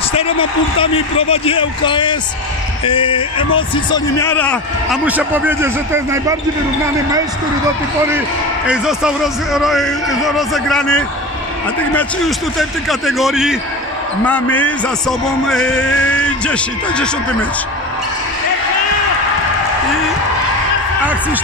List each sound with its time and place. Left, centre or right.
0.1 s a man's voice: centre
8.6 s a man's voice: centre
21.0 s a man's voice: centre